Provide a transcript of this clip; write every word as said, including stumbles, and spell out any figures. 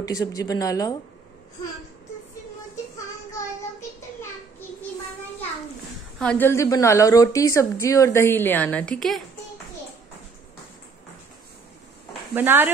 रोटी सब्जी बना लो। हाँ, तो फिर मुझे फोन करोगे तो मैं आपकी भी बना लाऊंगी। हाँ जल्दी बना लो, रोटी सब्जी और दही ले आना, ठीक है? ठीक है। बना रहे।